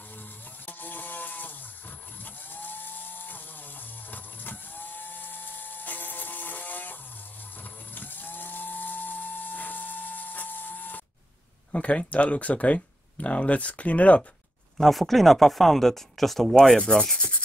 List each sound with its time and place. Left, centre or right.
0.7 s a sound: left
4.1 s dental drill: left
7.6 s a sound: left
11.7 s speech: left
14.8 s speech: centre
16.5 s rub: centre